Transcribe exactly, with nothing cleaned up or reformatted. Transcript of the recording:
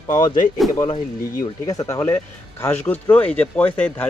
পাওয়া যায়, একে বলা হয় লিগিউল, ঠিক আছে? তাহলে ঘাসগোত্র এই যে পয়সায় ধারে।